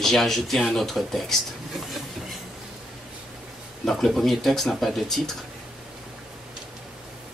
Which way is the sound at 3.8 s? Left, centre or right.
Centre.